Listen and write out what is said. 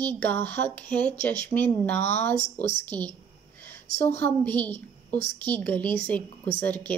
गाहक है चश्मे नाज उसकी, सो हम भी उसकी गली से गुज़र के।